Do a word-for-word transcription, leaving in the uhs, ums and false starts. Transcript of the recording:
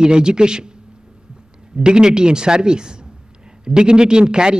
In education, dignity in service, dignity in career.